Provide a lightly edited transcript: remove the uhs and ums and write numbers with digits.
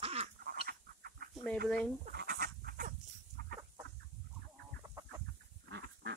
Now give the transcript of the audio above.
Maybelline.